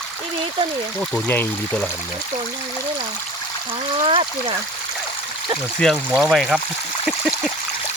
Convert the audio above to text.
อีหลีตัวนี้ โอ้ตัวใหญ่ดีตัวละหันเนี่ย ตัวใหญ่อยู่ด้วยล่ะพาดพี่น่ะ เสียงหัวไว้ครับ